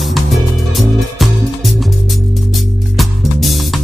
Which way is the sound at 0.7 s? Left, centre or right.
Centre.